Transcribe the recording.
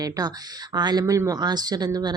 കേട്ടോ. ആലമുൽ മുആസിർ എന്ന്.